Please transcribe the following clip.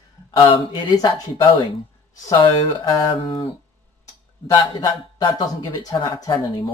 It is actually Boeing. So that doesn't give it 10 out of 10 anymore.